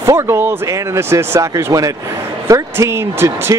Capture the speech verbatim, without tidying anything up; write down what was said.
Four goals and an assist. Sockers win it thirteen to two.